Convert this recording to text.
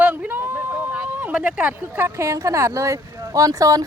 บิ่งพี่น้อง บรรยากาศคึกคักแฮงขนาดเลย ออนซอน